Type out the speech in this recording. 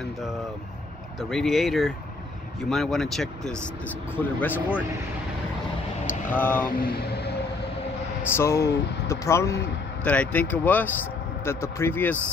And the radiator, you might want to check this coolant reservoir. So the problem that I think it was that the previous